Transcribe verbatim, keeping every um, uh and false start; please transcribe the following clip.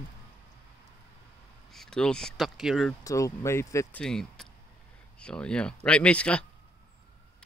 Still stuck here till May fifteenth. So yeah. Right, Miska?